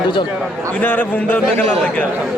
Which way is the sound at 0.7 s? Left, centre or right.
Left.